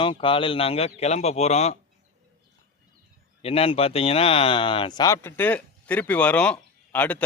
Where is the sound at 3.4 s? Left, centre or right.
Left; by 7.3 s centre.